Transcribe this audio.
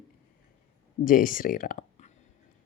Jai Sriram.